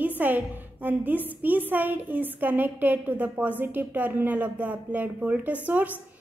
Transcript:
Side, and this P side is connected to the positive terminal of the applied voltage source.